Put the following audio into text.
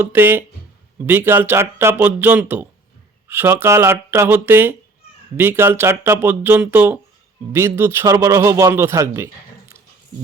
হতে বিকাল 4টা পর্যন্ত, সকাল 8টা হতে বিকাল 4টা পর্যন্ত বিদ্যুৎ সরবরাহ বন্ধ থাকবে।